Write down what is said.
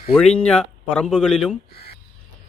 ഒഴിഞ്ഞ പറമ്പുകളിലും.